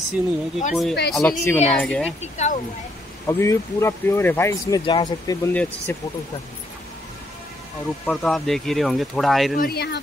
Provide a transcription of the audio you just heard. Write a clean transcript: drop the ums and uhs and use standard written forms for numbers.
ऐसी नहीं है कि कोई अलग से बनाया गया है, टिका हुआ है। अभी भी पूरा प्योर है भाई, इसमें जा सकते बंदे अच्छे से फोटो खिंचा सकते। और ऊपर तो आप देख ही रहे होंगे थोड़ा आयरन। और यहाँ।